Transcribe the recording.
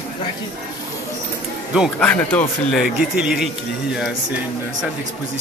نحكي. Donc احنا تو في ال Gaîté Lyrique اللي هي c'est une salle d'exposition.